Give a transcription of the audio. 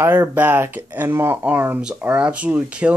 Entire back and my arms are absolutely killing.